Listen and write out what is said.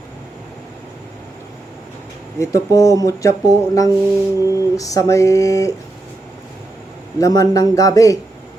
Ito po, mutya po ng sa may laman ng gabi.